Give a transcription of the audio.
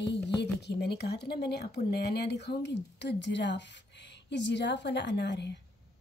ये देखिए, मैंने कहा था ना मैंने आपको नया नया दिखाऊंगी, तो जिराफ, ये जिराफ वाला अनार है।